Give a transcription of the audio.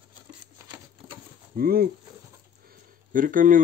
Ну, рекомендую.